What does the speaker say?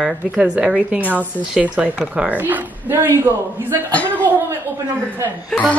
Because everything else is shaped like a car. See, there you go. He's like, I'm going to go home and open number 10.